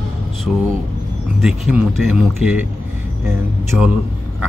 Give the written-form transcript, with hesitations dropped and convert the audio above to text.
So দেখে মুখে জল।